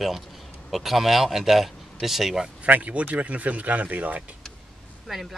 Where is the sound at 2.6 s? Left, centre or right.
Right.